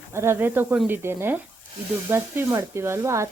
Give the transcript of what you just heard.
ರವೆ ತಗೊಂಡಿದ್ದೇನೆ. ಇದು ಬರ್ಫಿ ಮಾಡ್ತೀವಲ್ವ, ಆ.